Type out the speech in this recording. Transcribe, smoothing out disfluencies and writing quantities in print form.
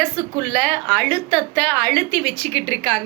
மனசுக்குள்ள அழுத்தத்தை அழுத்தி வச்சுக்கிட்டு இருக்காங்க.